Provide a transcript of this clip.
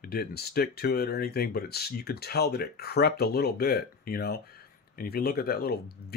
It didn't stick to it or anything, but you can tell that it crept a little bit, you know. And if you look at that little